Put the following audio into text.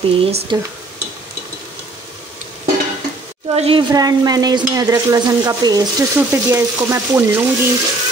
Paste. तो जी friend, मैंने इसमें अदरक लहसुन का पेस्ट सुट दिया, इसको मैं भून लूँगी।